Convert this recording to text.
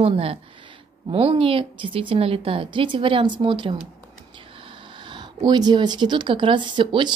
Молнии действительно летают. Третий вариант смотрим. Ой, девочки, тут как раз все очень.